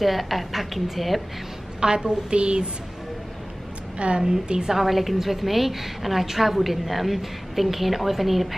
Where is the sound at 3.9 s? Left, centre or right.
Right.